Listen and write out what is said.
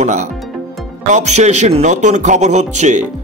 না। সবশেষ নতুন খবর হচ্ছে,